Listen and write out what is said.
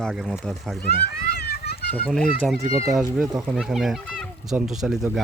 আগের মতো আর থাকবে না। যখনই যান্ত্রিকতা আসবে তখন এখানে যন্ত্রচালিত।